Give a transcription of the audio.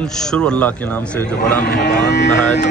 शुरू अल्लाह के नाम से जो बड़ा मेहरबान नहायत।